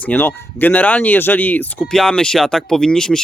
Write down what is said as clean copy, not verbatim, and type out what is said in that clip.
No, generalnie jeżeli skupiamy się, a tak powinniśmy się